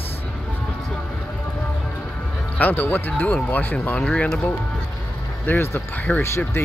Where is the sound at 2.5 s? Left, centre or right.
Left.